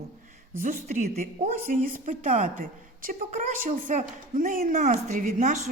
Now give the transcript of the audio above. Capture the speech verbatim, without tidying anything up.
Зустріти осінь і спитати, чи покращився в неї настрій від нашої.